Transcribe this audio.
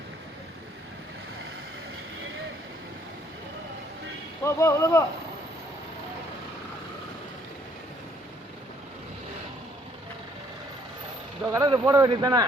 போ போ உள்ள போ. இந்த கடையில் போட வேண்டியது தானே.